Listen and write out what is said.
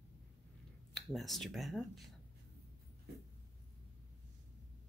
Master bath.